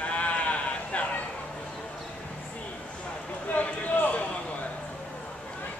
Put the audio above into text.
Ah, tá. Sim, claro. Tem um problema de audição agora.